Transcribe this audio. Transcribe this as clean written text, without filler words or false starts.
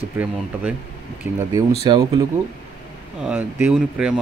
ప్రేమ ఉంటుంది. ముఖ్యంగా దేవుని సేవకులకు దేవుని ప్రేమ.